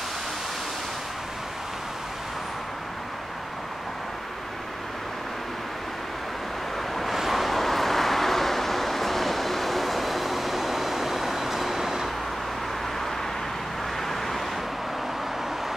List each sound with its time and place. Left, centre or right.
7.2 s vehicle: centre
14.0 s vehicle: centre